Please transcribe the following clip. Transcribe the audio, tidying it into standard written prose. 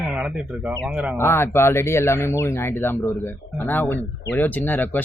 நடந்துகிட்டு இருக்கா? வாங்குறாங்க? இப்போ ஆல்ரெடி எல்லாமே மூவிங் ஆகிட்டு தான் ப்ரோ இருக்குது. ஆனால் கொஞ்சம் ஒரே ஒரு சின்ன ரெக்வஸ்ட்.